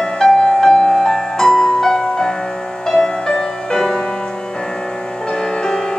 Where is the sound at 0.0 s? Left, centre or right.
Centre.